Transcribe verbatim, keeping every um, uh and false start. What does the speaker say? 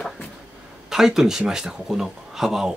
タイトにしました、ここの幅を。